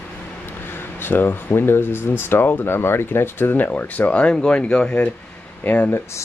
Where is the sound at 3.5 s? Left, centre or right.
Left.